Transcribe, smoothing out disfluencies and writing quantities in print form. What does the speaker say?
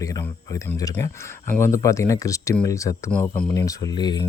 அப்படிங்கிற பகுதி அமைஞ்சிருக்கு. அங்கே வந்து பார்த்திங்கன்னா கிறிஸ்டி மில் சத்துமாவு கம்பெனின்னு சொல்லி.